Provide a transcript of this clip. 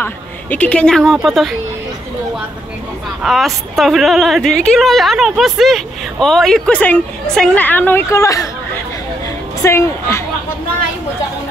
Iki gek nyang apa to? Astagfirullahaladzim. Iki loyokan apa sih? Oh, iku sing nek anu iku lho. Sing.